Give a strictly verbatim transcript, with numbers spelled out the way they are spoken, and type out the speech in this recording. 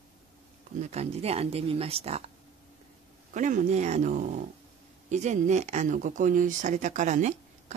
こんな感じで編んでみました。これもね、あの以前ね、あのご購入されたからね。